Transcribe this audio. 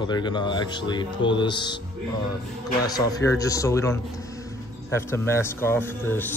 So they're gonna actually pull this glass off here just so we don't have to mask off this.